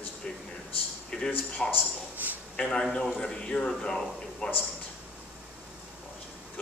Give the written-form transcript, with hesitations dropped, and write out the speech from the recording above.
Is big news. It is possible. And I know that a year ago it wasn't.